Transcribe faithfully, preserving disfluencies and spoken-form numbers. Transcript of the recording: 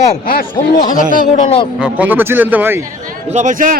হ্যাঁ, ষোলো হাজার টাকা গোটা লস। কত বেচিলেন তো ভাই? বুঝা পাইছেন?